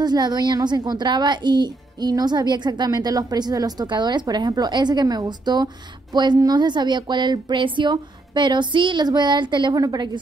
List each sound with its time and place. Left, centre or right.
0.0 s a woman's voice: right
4.5 s a woman's voice: right